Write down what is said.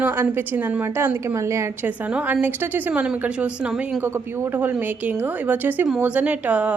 అనిపించింది అనమాట, అందుకే మళ్ళీ యాడ్ చేశాను. అండ్ నెక్స్ట్ వచ్చేసి మనం ఇక్కడ చూస్తున్నాము ఇంకొక బ్యూటిఫుల్ మేకింగ్. ఇవి వచ్చేసి మోజనెట్.